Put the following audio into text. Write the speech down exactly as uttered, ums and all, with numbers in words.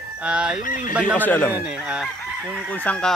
Ah, yung wing band naman Hindi ko kasi alam ano yun eh. Ah, yung kung saan ka.